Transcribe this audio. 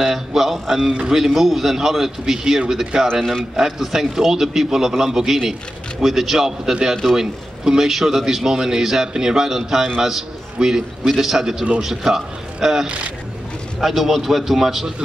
Well, I'm really moved and honored to be here with the car, and I have to thank all the people of Lamborghini with the job that they are doing to make sure that this moment is happening right on time as we decided to launch the car. I don't want to add too much.